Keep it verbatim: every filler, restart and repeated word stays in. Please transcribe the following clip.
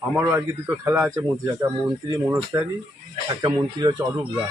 আমারও আজকে দুটো খেলা আছে মন্ত্রী, একটা মন্ত্রী মনস্তারি, একটা মন্ত্রী হচ্ছে অরূপ রায়।